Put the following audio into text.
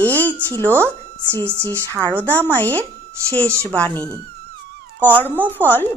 এই ছিল শ্রী শ্রী সারদা মায়ের শেষ বাণী। কর্মফল।